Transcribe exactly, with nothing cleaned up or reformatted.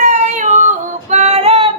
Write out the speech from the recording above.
ઉપર.